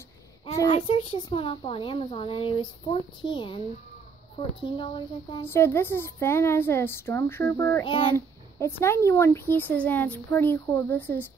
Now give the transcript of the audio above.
And I searched this one up on Amazon, and it was $14, I think. So this is Finn as a stormtrooper, and it's 91 pieces, and it's pretty cool. This is